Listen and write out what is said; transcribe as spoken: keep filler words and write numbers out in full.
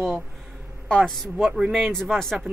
Us, what remains of us up in